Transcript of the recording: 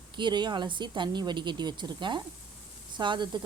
கீரையும் அலசி தண்ணி வடிகட்டி வச்சுருக்கேன். சாதத்துக்கு.